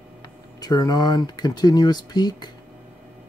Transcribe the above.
Turn on continuous peak.